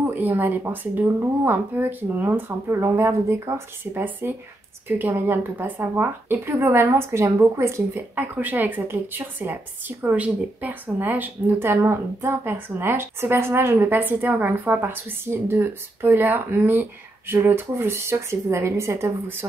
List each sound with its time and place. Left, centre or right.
0.0 s speech: right
2.7 s speech: right
8.2 s speech: right
13.9 s speech: right